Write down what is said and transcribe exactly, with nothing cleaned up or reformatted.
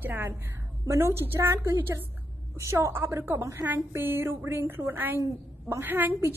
ច្រើនមនុស្សជាច្រើនគឺចូលចិត្ត show off ឬក៏បង្ហាញពីរូបរាងខ្លួនឯងបង្ហាញពី។